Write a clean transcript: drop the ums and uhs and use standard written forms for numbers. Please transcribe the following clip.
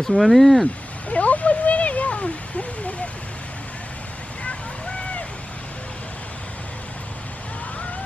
Went in. It almost went in, yeah.